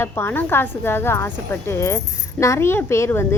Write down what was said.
பணம் காசுக்காக ஆசைப்பட்டு நிறைய பேர் வந்து.